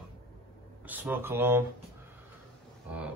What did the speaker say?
Smoke alarm.